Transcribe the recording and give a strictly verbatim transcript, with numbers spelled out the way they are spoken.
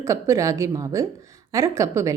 Cup ragi மாவு, அரை cup வெல்லம்.